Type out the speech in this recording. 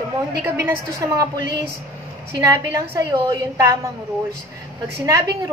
Mo, hindi ka binastos ng mga pulis. Sinabi lang sa'yo yung tamang rules. Pag sinabing